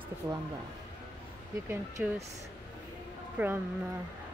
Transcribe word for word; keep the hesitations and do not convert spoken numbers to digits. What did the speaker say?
To Calamba. You can choose from uh,